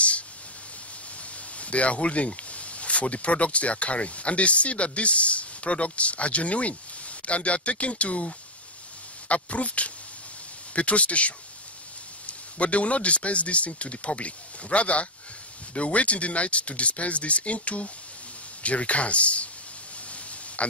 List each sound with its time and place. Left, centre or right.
1.6 s a man's voice: left